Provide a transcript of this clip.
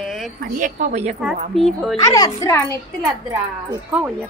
మరి ఎక్కువ పోయకు. హ్యాపీ హోలీ. అరే అద్రా నెత్తిలు అద్రా. ఎక్కువ పోయకు.